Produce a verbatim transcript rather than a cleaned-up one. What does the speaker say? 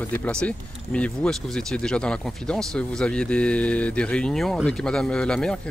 Déplacé. Mais vous, est-ce que vous étiez déjà dans la confidence? Vous aviez des, des réunions avec Madame la maire?